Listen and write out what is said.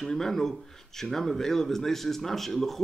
Mimenu, Shenam Ve'elav is Nesis Nafshi.